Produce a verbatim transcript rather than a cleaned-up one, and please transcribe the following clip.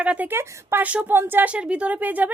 টাকা থেকে পাঁচশো পঞ্চাশের ভিতরে পেয়ে যাবেন।